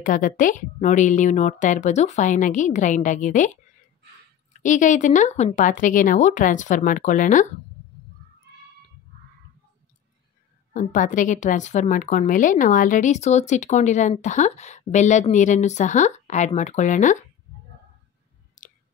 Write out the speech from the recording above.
ಆಗುತ್ತೆ. ನೋಡಿ, ಇಲ್ಲಿ ನೀವು ನೋಡ್ತಾ ಇರ್ಬೋದು ಫೈನಾಗಿ ಗ್ರೈಂಡ್ ಆಗಿದೆ. ಈಗ ಇದನ್ನು ಒಂದು ಪಾತ್ರೆಗೆ ನಾವು ಟ್ರಾನ್ಸ್ಫರ್ ಮಾಡ್ಕೊಳ್ಳೋಣ. ಒಂದು ಪಾತ್ರೆಗೆ ಟ್ರಾನ್ಸ್ಫರ್ ಮಾಡ್ಕೊಂಡ್ಮೇಲೆ ನಾವು ಆಲ್ರೆಡಿ ಸೋಸಿಟ್ಕೊಂಡಿರೋಂತಹ ಬೆಲ್ಲದ ನೀರನ್ನು ಸಹ ಆ್ಯಡ್ ಮಾಡ್ಕೊಳ್ಳೋಣ.